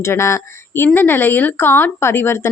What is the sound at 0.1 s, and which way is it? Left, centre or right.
Speech, left.